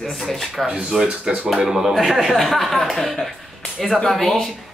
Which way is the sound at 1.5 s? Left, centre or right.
Centre.